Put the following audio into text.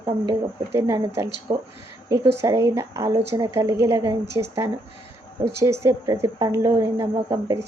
లేకపోతే నన్ను తలుచుకో. నీకు సరైన ఆలోచన కలిగేలాగా నేను చేస్తాను. నువ్వు చేసే ప్రతి పనిలో నీ నమ్మకం పెరిగి.